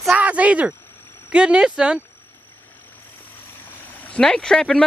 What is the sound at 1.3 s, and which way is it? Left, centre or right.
Speech, centre.